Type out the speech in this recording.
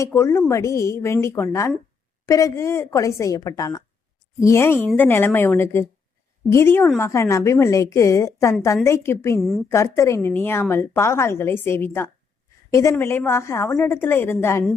கொல்லும்படி வேண்டிக் கொண்டான். பிறகு கொலை செய்யப்பட்டானான். ஏன் இந்த நிலைமை உனக்கு? கிதியோன் மகன் அபிமெலேக்கு தன் தந்தைக்கு பின் கர்த்தரை நினையாமல் பாகால்களை சேவித்தான். இதன் விளைவாக அவனிடத்துல இருந்த அன்பு